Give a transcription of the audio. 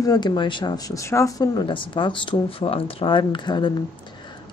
Gemeinschaft zu schaffen und das Wachstum vorantreiben können.